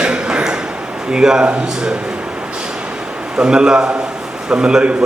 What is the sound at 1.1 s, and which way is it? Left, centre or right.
Speech, centre.